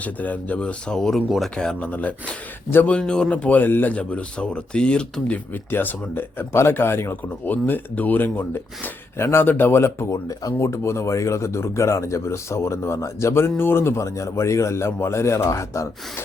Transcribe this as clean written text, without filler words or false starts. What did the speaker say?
ജബൽ സൗറും കൂടെ കയറണം എന്നുള്ളത്. ജബൽ നൂറിനെ പോലെയല്ല ജബലു സൗർ, തീർത്തും വ്യത്യാസമുണ്ട് പല കാര്യങ്ങളെ കൊണ്ടും. ഒന്ന് ദൂരം കൊണ്ട്, രണ്ടാമത് ഡെവലപ്പ് കൊണ്ട്. അങ്ങോട്ട് പോകുന്ന വഴികളൊക്കെ ദുർഘടമാണ് ജബലു സൗർ എന്ന് പറഞ്ഞാൽ. ജബൽ നൂർ എന്ന് പറഞ്ഞാൽ വഴികളെല്ലാം വളരെ റാഹത്താണ്.